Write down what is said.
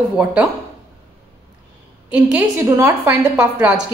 Water. In case you do not find the puffed rajgira